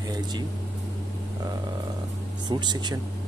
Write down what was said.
है जी fruit section.